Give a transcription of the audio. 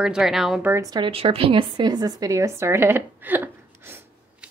Birds right now. A bird started chirping as soon as this video started.